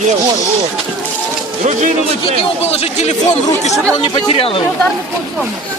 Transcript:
Дружину Помогите ему положить телефон в руки, чтобы он не потерял его.